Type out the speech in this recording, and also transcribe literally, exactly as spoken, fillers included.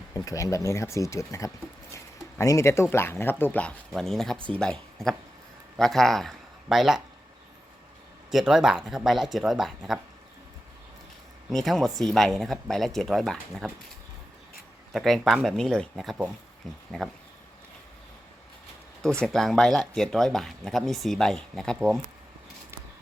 เป็นแขวนแบบนี้นะครับสี่จุดนะครับ อันนี้มีแต่ตู้เปล่านะครับ ตู้เปล่าวันนี้นะครับสี่ใบนะครับ ราคาใบละ เจ็ดร้อย บาทนะครับใบละ เจ็ดร้อย บาทนะครับ มีทั้งหมด สี่ ใบนะครับใบละ เจ็ดร้อย บาทนะครับ ตะแกรงปั๊มแบบนี้เลยนะครับผมนี่นะครับ ตู้เสียงกลางใบละ เจ็ดร้อย บาทนะครับมี สี่ ใบนะครับผม